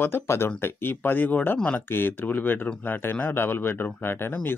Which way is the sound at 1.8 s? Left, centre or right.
Left.